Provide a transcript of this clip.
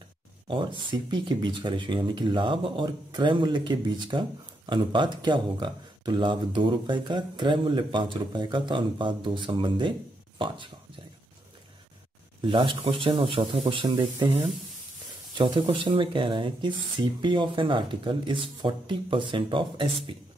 और सीपी के बीच का रेशियो, यानी कि लाभ और क्रय मूल्य के बीच का अनुपात क्या होगा। तो लाभ 2 रुपए का, क्रय मूल्य 5 रुपए का, तो अनुपात 2 संबंधे 5 का हो जाएगा। लास्ट क्वेश्चन और चौथा क्वेश्चन देखते हैं। चौथे क्वेश्चन में कह रहा है कि CP of an article is 40% of SP।